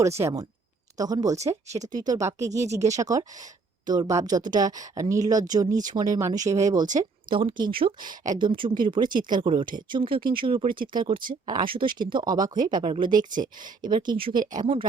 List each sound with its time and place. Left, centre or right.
0.2 s speech: centre